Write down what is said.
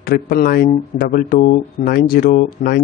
9992290 9।